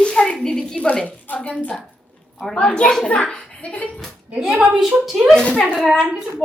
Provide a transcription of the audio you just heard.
শাড়ি দিদি কি বলে? অর্গানজা। অর্গানজা শাড়ি। এ মা, ভীষণ ঠিক আছে প্যান্টটা, আমি কিছু।